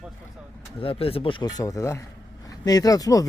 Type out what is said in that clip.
Зараз прийдеться бочку відсовувати, так? Да? Ні, її треба все одно.